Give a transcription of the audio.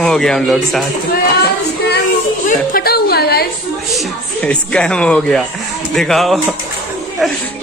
हो गया हम लोग साथ। फटा हुआ है गाइस, स्कैम हो गया, दिखाओ।